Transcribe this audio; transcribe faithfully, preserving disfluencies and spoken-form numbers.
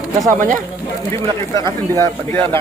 Kasama niya? Hindi mo nakita kasi hindi na, hindi na.